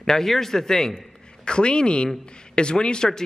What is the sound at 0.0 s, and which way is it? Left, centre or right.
A man's voice, centre.